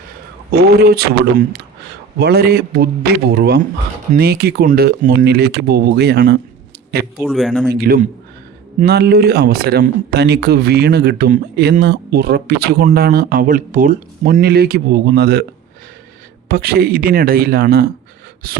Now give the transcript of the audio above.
ഓരോ ചുവടും വളരെ ബുദ്ധിപൂർവം നീക്കിക്കൊണ്ട് മുന്നിലേക്ക് പോവുകയാണ്. എപ്പോൾ വേണമെങ്കിലും നല്ലൊരു അവസരം തനിക്ക് വീണ് കിട്ടും എന്ന് ഉറപ്പിച്ചുകൊണ്ടാണ് അവൾ ഇപ്പോൾ മുന്നിലേക്ക് പോകുന്നത്. പക്ഷേ ഇതിനിടയിലാണ്.